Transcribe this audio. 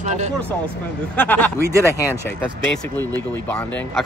Of course I'll spend it. We did a handshake. That's basically legally bonding. I